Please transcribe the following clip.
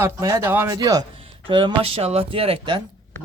Artmaya devam ediyor. Şöyle maşallah diyerekten.